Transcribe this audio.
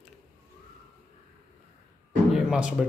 ये मास्टर।